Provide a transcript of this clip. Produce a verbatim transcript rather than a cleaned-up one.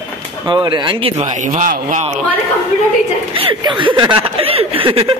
और अंकित भाई, वाह वाह, हमारे कंप्यूटर टीचर।